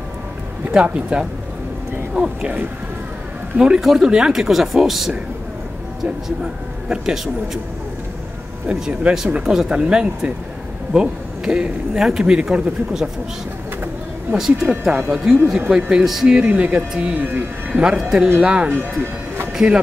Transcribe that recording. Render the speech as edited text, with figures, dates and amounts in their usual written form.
Vi capita? Sì. Ok. Non ricordo neanche cosa fosse. Cioè, dice, ma perché sono giù? E dice, deve essere una cosa talmente boh, che neanche mi ricordo più cosa fosse. Ma si trattava di uno di quei pensieri negativi, martellanti, che la